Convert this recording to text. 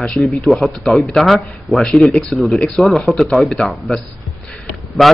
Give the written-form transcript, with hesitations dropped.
هشيل ال B 2 واحط التعويض بتاعها، وهشيل ال X naught وال X 1 واحط التعويض بتاعهم بس. بعد.